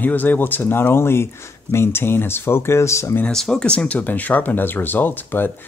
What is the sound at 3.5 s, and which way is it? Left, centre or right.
Speech, left.